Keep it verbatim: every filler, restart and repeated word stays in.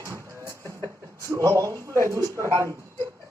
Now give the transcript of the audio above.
সবগুলো দুষ্ট হাড়ি।